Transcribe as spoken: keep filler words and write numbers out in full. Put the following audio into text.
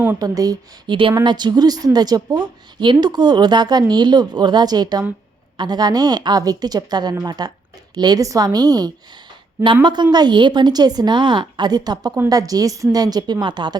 ఉంటుంది? ఇదేమన్నా చిగురుస్తుందా చెప్పు? ఎందుకు వృధాగా నీళ్లు వృధా చేయటం అనగానే ఆ వ్యక్తి చెప్తాడనమాట, లేదు స్వామి, నమ్మకంగా ఏ పని చేసినా అది తప్పకుండా జయిస్తుంది అని చెప్పి మా తాత.